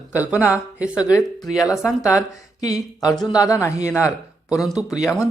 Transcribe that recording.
कल्पना हे सगळे प्रियाला सांगतात की अर्जुन दादा नाही येणार, परंतु प्रिया म्हणते.